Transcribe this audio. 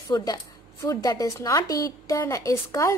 Food. Food that is not eaten is called